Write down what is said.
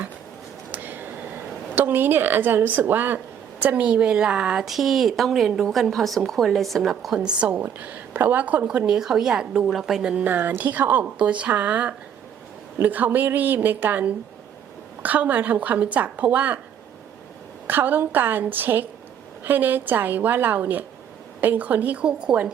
ตรงนี้เนี่ยอาจารย์รู้สึกว่าจะมีเวลาที่ต้องเรียนรู้กันพอสมควรเลยสำหรับคนโสด เพราะว่าคนคนนี้เขาอยากดูเราไปนานๆ ที่เขาออกตัวช้า หรือเขาไม่รีบในการเข้ามาทำความรู้จัก เพราะว่าเขาต้องการเช็คให้แน่ใจว่าเราเนี่ยเป็นคนที่คู่ควร